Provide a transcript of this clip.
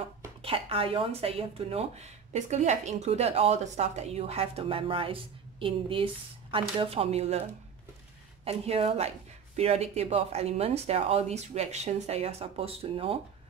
Cations that you have to know. Basically, I've included all the stuff that you have to memorize in this under formula. And here, like periodic table of elements, there are all these reactions that you're supposed to know.